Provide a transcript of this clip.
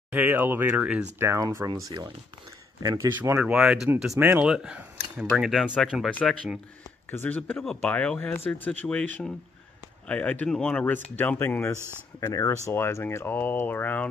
Hay elevator is down from the ceiling. And in case you wondered why I didn't dismantle it and bring it down section by section, because there's a bit of a biohazard situation. I didn't want to risk dumping this and aerosolizing it all around.